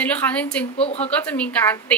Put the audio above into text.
ลูกค้าจริงๆปุ๊บเขาก็จะมีการติ